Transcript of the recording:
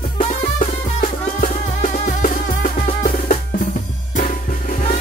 (no speech)